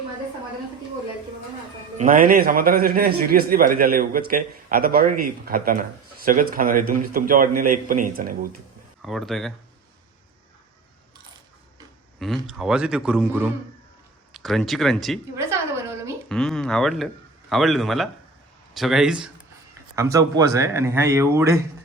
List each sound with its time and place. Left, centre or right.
2.0 s a man's voice: right
9.0 s speech: centre
12.2 s a man's voice: centre
14.3 s a sound: centre
16.3 s a man's voice: centre